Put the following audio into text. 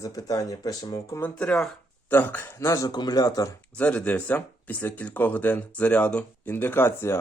Запитання пишемо в коментарях. Так, наш акумулятор зарядився після кількох годин заряду. Індикація.